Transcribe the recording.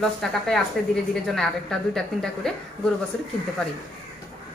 Loss টাকাটাই আস্তে ধীরে ধীরে যেন আরেকটা দুইটা তিনটা করে গরু বাছুর কিনতে পারি।